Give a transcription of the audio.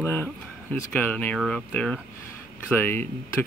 That I just got an error up there because I took